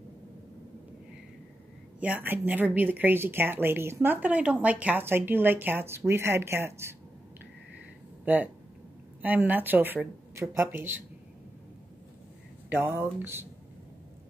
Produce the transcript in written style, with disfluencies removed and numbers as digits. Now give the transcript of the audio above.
Yeah, I'd never be the crazy cat lady. It's not that I don't like cats. I do like cats. We've had cats. But I'm not so for puppies. Dogs.